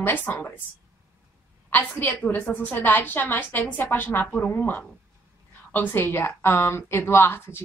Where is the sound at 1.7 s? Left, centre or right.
Left.